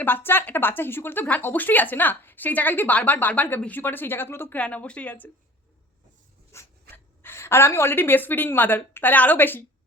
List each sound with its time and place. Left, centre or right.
0.0 s speech: left
4.5 s speech: centre
6.5 s dog: left
6.9 s a woman's voice: left